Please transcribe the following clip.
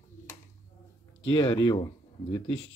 Kia Rio.